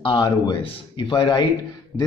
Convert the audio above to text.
ROS. If I write this